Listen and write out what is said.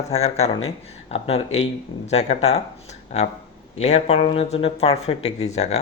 থাকার কারণে আপনার এই জায়গাটা লেয়ার পালনের জন্য পারফেক্ট একটি জায়গা।